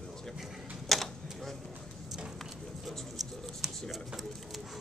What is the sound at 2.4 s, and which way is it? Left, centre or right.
Writing, centre.